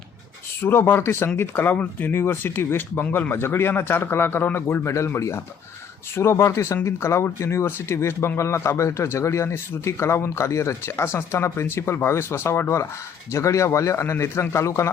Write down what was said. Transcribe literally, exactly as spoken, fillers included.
સુરભારતી સંગીત કલાવૃંદ university waste બંગાળમાં ઝઘડિયાના ચાર કલાકારોને ગોલ્ડ મેડલ મળ્યા હતા. સુરભારતી સંગીત કલાવૃંદ યુનિવર્સિટી વેસ્ટ બંગાળના તાબા હેઠળ ઝઘડિયાની શ્રુતિ કલાવૃંદ કાર્યરત છે. આ સંસ્થાના પ્રિન્સિપલ ભાવેશ વસાવા દ્વારા ઝઘડિયા, વાલિયા અને નેત્રંગ તાલુકાના.